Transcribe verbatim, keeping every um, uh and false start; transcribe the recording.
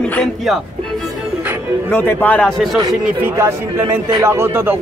Penitencia. No te paras, eso significa simplemente lo hago todo.